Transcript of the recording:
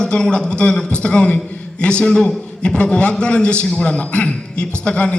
కూడా అద్భుతమైన పుస్తకాన్ని వేసిండు. ఇప్పుడు ఒక వాగ్దానం చేసిండు కూడా అన్న ఈ పుస్తకాన్ని.